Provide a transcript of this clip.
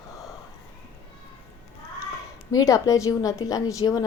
मीठ आपल्या जीवनातील आणि जेवणातील.